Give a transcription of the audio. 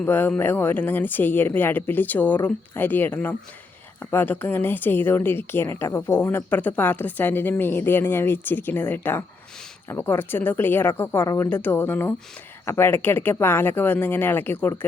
വേഗം വേഗം ഓരോന്നിങ്ങനെ ചെയ്യണം. പിന്നെ അടുപ്പിൽ ചോറും അരി ഇടണം. അപ്പോൾ അതൊക്കെ ഇങ്ങനെ ചെയ്തുകൊണ്ടിരിക്കുകയാണ് കേട്ടോ. അപ്പോൾ ഫോൺ ഇപ്പുറത്ത് പാത്ര സ്റ്റാൻഡിന്റെ മീതെയാണ് ഞാൻ വെച്ചിരിക്കുന്നത് കേട്ടോ. അപ്പോൾ കുറച്ചെന്തോ ക്ലിയറൊക്കെ കുറവുണ്ട് തോന്നണു. അപ്പോൾ ഇടയ്ക്കിടയ്ക്ക് പാലൊക്കെ വന്ന് ഇങ്ങനെ ഇളക്കി കൊടുക്കുക.